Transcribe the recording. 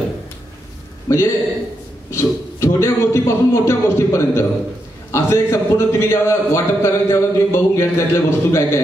म्हणजे छोट्या गोष्टीपासून मोठ्या गोष्टीपर्यंत असं एक संपूर्ण तुम्ही ज्यावेळेला वाटप कराल त्यावेळेला तुम्ही बघून घ्या त्यातल्या वस्तू काय काय.